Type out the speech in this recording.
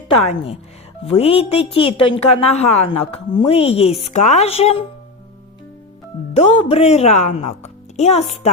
Читанні. Вийде тітонька на ганок, ми їй скажем: "Добрий ранок". І останнє.